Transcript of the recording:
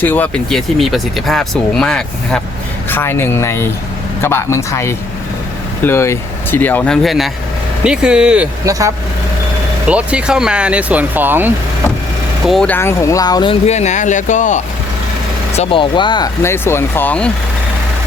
ชื่อว่าเป็นเกียร์ที่มีประสิทธิภาพสูงมากนะครับ ค่ายหนึ่งในกระบะเมืองไทย เลยทีเดียวนะเพื่อนนะ นี่คือนะครับ รถที่เข้ามาในส่วนของ โกดังของเราเพื่อนๆนะ แล้วก็ จะบอกว่าในส่วนของ